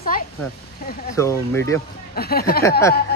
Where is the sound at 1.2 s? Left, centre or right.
Centre.